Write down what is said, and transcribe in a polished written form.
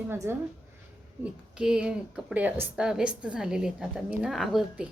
माझं इतके कपडे अस्ताव्यस्त झालेले आहेत. आता मी ना आवरते.